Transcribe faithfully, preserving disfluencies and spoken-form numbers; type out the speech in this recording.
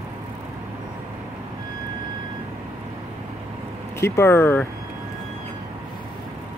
Keeper.